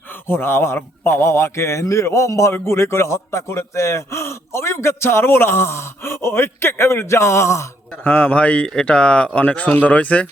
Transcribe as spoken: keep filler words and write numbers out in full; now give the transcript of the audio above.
ওরা আমার বাবা মাকে নির্মমভাবে গুলি করে হত্যা করেছে। আমি ওকে ছাড়বো না, ওই কে মির্জা। হ্যাঁ ভাই, এটা অনেক সুন্দর হয়েছে।